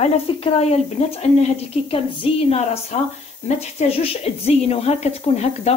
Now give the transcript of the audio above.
على فكرة يا البنات ان هذه الكيكه مزينة راسها، ما تحتاجوش تزينوها، كتكون هكذا.